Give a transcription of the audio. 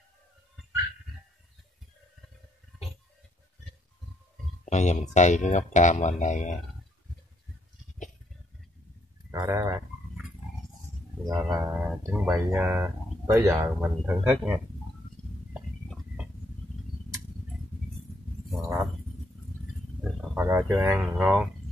Bây giờ mình xây cái gốc cam lên đây. Rồi đó các bạn. Giờ là chuẩn bị tới giờ mình thưởng thức nha. Ngon lắm. Thật ra chưa ăn ngon.